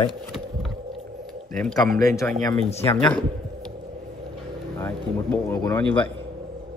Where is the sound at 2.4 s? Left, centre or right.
Centre.